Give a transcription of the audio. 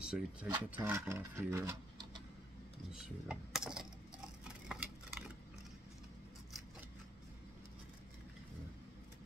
So you take the top off here. This here.